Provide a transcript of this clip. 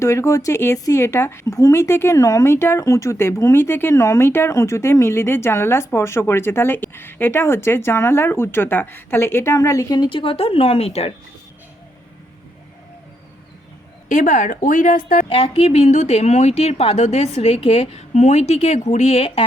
দৈর্ঘ্য হচ্ছে এসি। এটা ভূমি থেকে 9 মিটার উঁচুতে, ভূমি থেকে 9 মিটার উঁচুতে মিলিদের জানালা স্পর্শ করেছে। তাহলে এটা হচ্ছে জানালার উচ্চতা। তাহলে এটা আমরা লিখে নিচ্ছি কত? 9 মিটার। এবার ওই রাস্তার একই বিন্দুতে মইটির পাদদেশ রেখে মইটিকে ঘুরিয়ে।